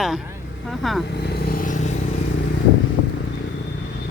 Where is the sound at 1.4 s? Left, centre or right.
Left.